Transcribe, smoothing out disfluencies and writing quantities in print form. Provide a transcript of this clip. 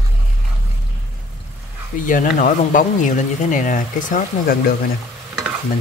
Bây giờ nó nổi bong bóng nhiều lên như thế này nè, cái sốt nó gần được rồi nè. Mình.